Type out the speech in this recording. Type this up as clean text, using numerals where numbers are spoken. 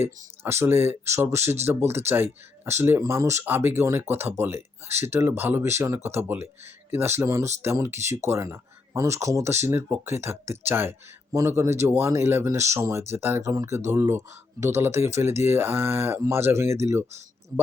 আসলে সর্বশেষ যেটা বলতে চাই, আসলে মানুষ আবেগে অনেক কথা বলে, সেটা হলো ভালোবেসে অনেক কথা বলে, কিন্তু আসলে মানুষ তেমন কিছুই করে না। মানুষ ক্ষমতাসীনের পক্ষেই থাকতে চায়। মনে করেন যে 1/11-এর সময় যে তারেক রহমানকে ধরলো, দোতলা থেকে ফেলে দিয়ে মাজা ভেঙে দিল।